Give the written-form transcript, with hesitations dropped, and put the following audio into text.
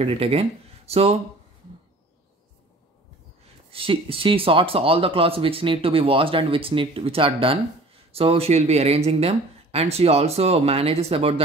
It again. So she sorts all the clothes which need to be washed and which are done. So she will be arranging them, and she also manages about the